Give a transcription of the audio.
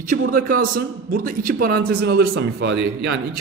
2 burada kalsın. Burada 2 parantezini alırsam ifadeyi. Yani 2.